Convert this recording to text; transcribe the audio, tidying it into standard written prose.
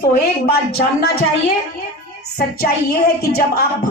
तो एक बात जानना चाहिए, सच्चाई ये है कि जब आप।